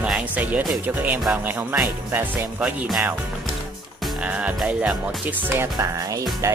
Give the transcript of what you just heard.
Mà anh sẽ giới thiệu cho các em vào ngày hôm nay. Chúng ta xem có gì nào. Đây là một chiếc xe tải.